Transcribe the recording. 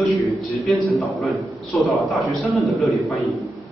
学及编程导论，受到了大学生们的热烈欢迎。